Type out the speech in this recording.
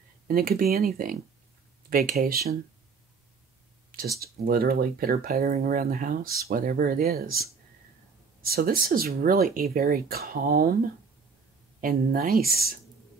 And it could be anything. Vacation, just literally pitter-pattering around the house, whatever it is. So this is really a very calm and nice.